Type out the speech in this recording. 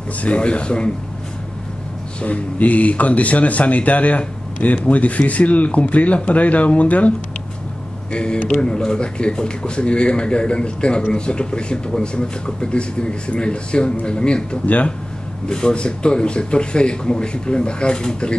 Los caballos son. ¿Y condiciones sanitarias? ¿Es muy difícil cumplirlas para ir a un mundial? Bueno, la verdad es que cualquier cosa que yo diga me queda grande el tema, pero nosotros, por ejemplo, cuando hacemos estas competencias tiene que ser una aislación, un aislamiento ¿Ya? de todo el sector. Un sector FEI es como, por ejemplo, la embajada, que es un territorio.